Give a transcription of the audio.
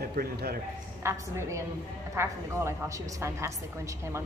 brilliant header. Absolutely, and apart from the goal, I thought she was fantastic when she came on.